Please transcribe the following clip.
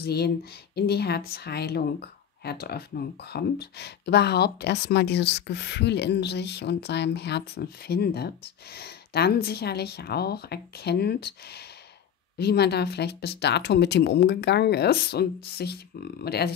Sehen, in die Herzheilung, Herzöffnung kommt, überhaupt erstmal dieses Gefühl in sich und seinem Herzen findet, dann sicherlich auch erkennt, wie man da vielleicht bis dato mit ihm umgegangen ist und er sich